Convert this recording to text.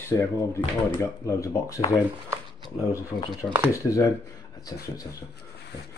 See, I've already got loads of boxes in, loads of phototransistors in, etc., etc.